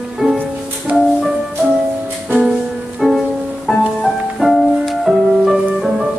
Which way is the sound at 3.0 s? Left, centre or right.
Centre.